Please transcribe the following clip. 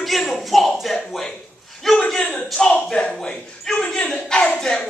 Begin to walk that way. You begin to talk that way. You begin to act that way.